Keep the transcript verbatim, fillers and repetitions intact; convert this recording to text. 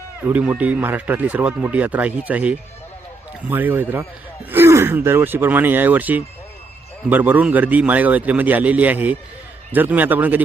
एवढी मोठी महाराष्ट्रातली सर्वात मोठी यात्रा हीच आहे माळेगाव यात्रा. दरवर्षीप्रमाणे यावर्षी भरभरून गर्दी माळेगाव यात्रेमध्ये आलेली आहे. जर तुम्ही आतापर्यंत कधी